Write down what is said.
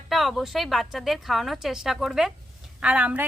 অবশ্যই বাচ্চাদের খাওয়ানোর চেষ্টা করবে। আর আমরা